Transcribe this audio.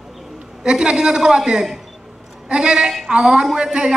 Eki nakio ntagete kobatebia, egere aba baruete iga.